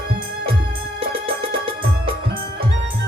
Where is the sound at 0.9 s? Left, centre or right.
Right.